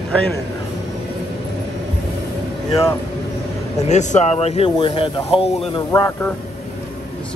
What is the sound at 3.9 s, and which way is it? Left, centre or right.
Speech, left.